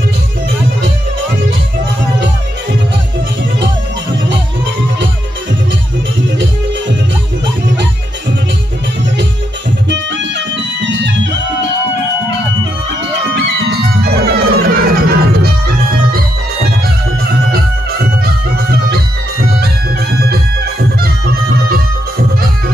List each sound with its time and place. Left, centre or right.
9.8 s music: right
13.7 s music: right
18.2 s music: right